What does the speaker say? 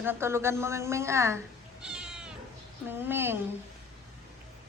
Natulugan mo, Mengmeng, ah. Mengmeng.